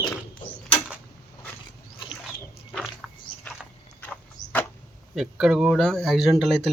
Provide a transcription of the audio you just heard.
ఎక్కడ కూడా యాక్సిడెంటల్ అయితే.